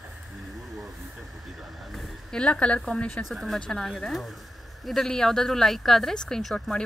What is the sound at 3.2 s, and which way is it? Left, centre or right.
Speech, centre.